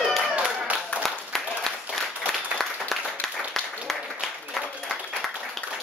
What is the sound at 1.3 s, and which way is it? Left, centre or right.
Applause, centre.